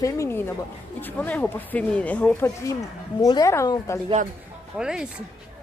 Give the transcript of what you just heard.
Feminina, mano. E tipo, não é roupa feminina, é roupa de mulherão, tá ligado? Olha isso.